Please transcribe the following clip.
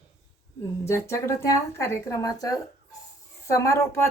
ज्याच्याकडं त्या कार्यक्रमाचं समारोपात.